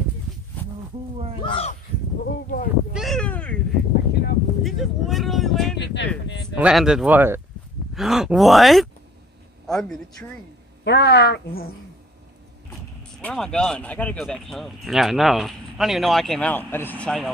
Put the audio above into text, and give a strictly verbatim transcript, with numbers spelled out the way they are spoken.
No way. Oh my god. Dude! I cannot believe he just literally landed this. Landed what? What? I'm in a tree. Where am I going? I gotta go back home. Yeah, no. I don't even know why I came out. I just decided I